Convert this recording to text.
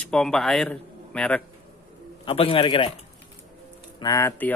Pompa air merek apa ini merek rek? Natio.